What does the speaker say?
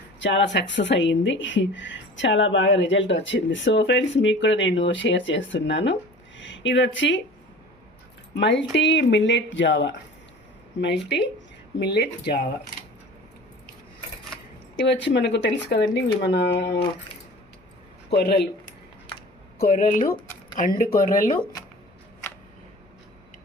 చాలా సక్సెస్ అయ్యింది, చాలా బాగా రిజల్ట్ వచ్చింది. సో ఫ్రెండ్స్, మీకు కూడా నేను షేర్ చేస్తున్నాను. ఇది వచ్చి multi millet Java, multi millet Java. ఇవి వచ్చి మనకు తెలుసు కదండి, ఇవి మన కొర్రలు, అండు కొర్రలు.